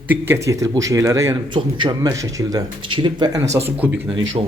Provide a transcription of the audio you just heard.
Diqqət yetir bu şeylərə, yəni çox mükəmməl şəkildə tikilib və ən əsası kubiklə inşa olunub.